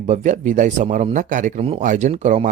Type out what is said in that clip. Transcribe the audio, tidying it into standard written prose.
ભવ્ય વિદાય સમારંભના કાર્યક્રમનું આયોજન કરવામાં.